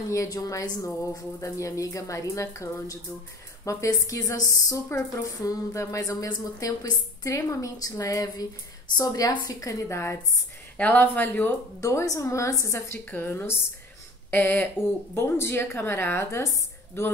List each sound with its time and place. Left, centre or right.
0.1 s a woman's voice: left
10.8 s speech: left
11.8 s a woman's voice: left
13.1 s speech: left